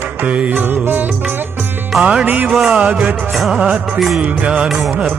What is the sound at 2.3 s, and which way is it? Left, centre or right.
Speech, right.